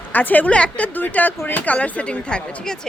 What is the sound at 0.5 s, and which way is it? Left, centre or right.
Speech, left.